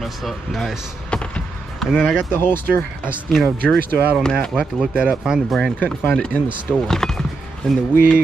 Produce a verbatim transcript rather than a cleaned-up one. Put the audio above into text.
Messed up. Nice. And then I got the holster. I, you know, jury's still out on that. We'll have to look that up, find the brand. Couldn't find it in the store. And the W E.